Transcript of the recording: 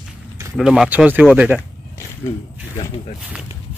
ଗୋଟେ ମାଛ ଥିବ ବୋଧେ ଏଇଟା।